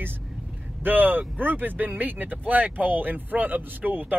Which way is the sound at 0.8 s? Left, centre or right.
Right.